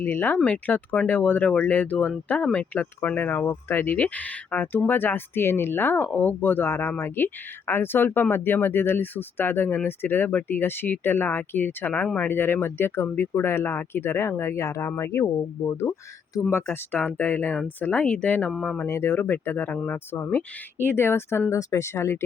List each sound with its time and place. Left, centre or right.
0.0 s speech: left
16.9 s speech: left
18.9 s speech: left
19.1 s speech: left
21.5 s speech: left
21.9 s speech: left